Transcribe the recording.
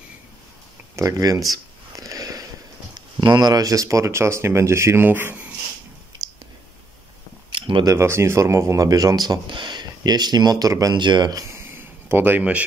Tak więc no na razie spory czas nie będzie filmów. Będę Was informował na bieżąco. Jeśli motor będzie, podejmę się.